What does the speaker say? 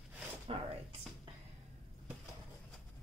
All right.